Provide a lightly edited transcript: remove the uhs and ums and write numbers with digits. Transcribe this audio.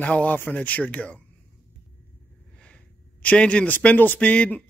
How often it should go. Changing the spindle speed.